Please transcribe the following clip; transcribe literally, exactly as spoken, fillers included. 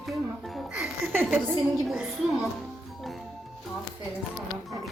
Yapıyor mu? O da senin gibi uslu mu? Aferin sana.